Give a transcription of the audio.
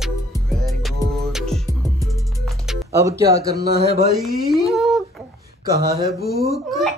Very good. अब क्या करना है भाई? कहाँ है बुक?